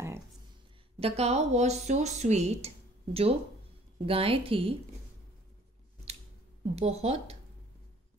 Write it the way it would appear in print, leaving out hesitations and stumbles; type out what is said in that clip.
है। The cow was so sweet, जो गाय थी बहुत।